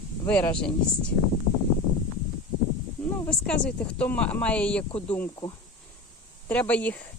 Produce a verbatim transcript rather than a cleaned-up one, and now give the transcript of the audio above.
Вираженість. Ну, висказуйте, хто має яку думку. Треба їх.